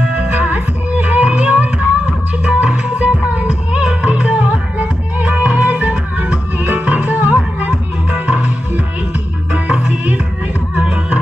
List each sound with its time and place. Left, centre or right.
0.0 s music: right